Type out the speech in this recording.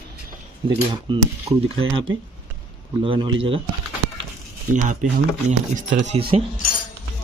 देखिए आपको स्क्रू दिख रहा है यहाँ पे लगाने वाली जगह, यहाँ पे हम यहाँ इस तरह से इसे।